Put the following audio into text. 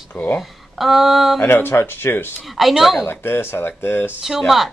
Cool. I know it's hard to choose. I know. Like, I like this, I like this. Too much.